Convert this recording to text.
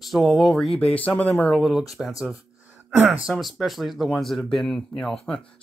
Still all over eBay. Some of them are a little expensive. Some, especially the ones that have been, you know,